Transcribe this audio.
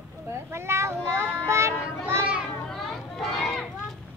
Wallahu Akbar.